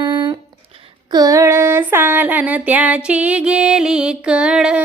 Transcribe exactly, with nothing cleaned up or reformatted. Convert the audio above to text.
कळसालान त्याची गेली कळ.